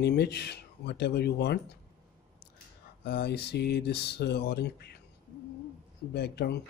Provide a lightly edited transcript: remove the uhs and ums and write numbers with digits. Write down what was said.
Image, whatever you want. You see this orange background.